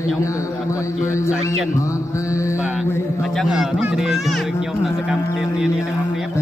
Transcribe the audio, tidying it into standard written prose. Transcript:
ខ្ញុំគឺគាត់ជាខ្សែចិនបាទអញ្ចឹងរីករាយជាមួយខ្ញុំនៅសកម្មភាពនានាទាំងអស់គ្នា។